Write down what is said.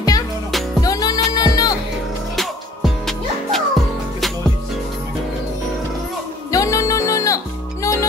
No, no, no, no, no. No, no, no, no, no. No, no.